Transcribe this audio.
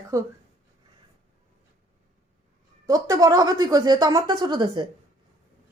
দেখো, তোর তো বড় হবে তুই কইছিস, এ তো আমার তো ছোট দেশে।